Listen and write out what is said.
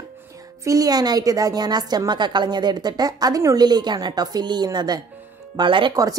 Fill ചെയ്യാനായിട്ട് ഇതാ ഞാൻ ആ സ്റ്റെമ്മൊക്കെ കളഞ്ഞത് എടുത്തിട്ട് അതിനുള്ളിലേക്കാണ് കേട്ടോ ഫില്ല് ചെയ്യുന്നത്. വളരെ കുറച്ച്.